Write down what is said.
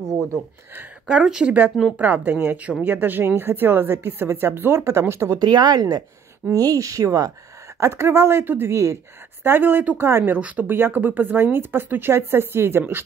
Воду. Короче, ребят, ну правда ни о чем. Я даже не хотела записывать обзор, потому что вот реально не из чего. Открывала эту дверь, ставила эту камеру, чтобы якобы позвонить, постучать соседям.